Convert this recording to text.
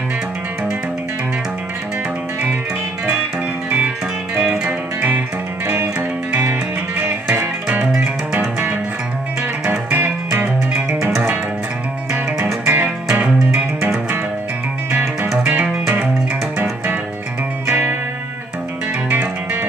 (no speech)